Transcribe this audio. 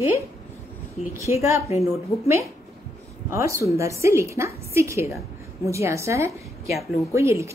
ये लिखिएगा अपने नोटबुक में और सुंदर से लिखना सीखिएगा। मुझे आशा है कि आप लोगों को ये लिखना।